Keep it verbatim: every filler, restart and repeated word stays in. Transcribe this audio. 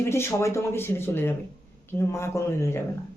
পৃথিবীতে সবাই তোমাকে ছেড়ে চলে যাবে, কিন্তু মা কোনোদিনও যাবে না।